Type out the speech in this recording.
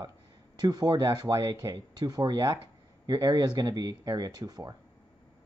24-YAK, 24 Yak, your area is going to be area 24.